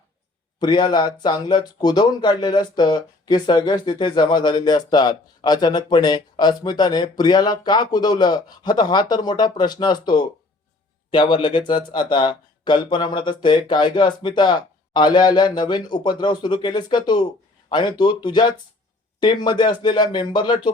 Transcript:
प्रियाला चांगलंच कुदवून काढलेलं असतं की सगळेच तिथे जमा झालेले असतात. अचानकपणे अस्मिताने प्रियाला का कुदवलं, आता हा तर मोठा प्रश्न असतो. त्यावर लगेचच आता कल्पना म्हणत असते, काय ग अस्मिता, आल्या आल्या नवीन उपद्रव सुरू केलेस का तू? आणि तू तुझ्याच टीम मध्ये असलेल्या मेंबरला.